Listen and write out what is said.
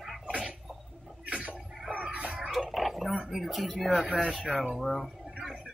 You don't need to teach me about fast travel, bro.